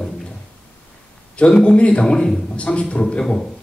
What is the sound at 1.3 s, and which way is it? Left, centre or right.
Speech, left.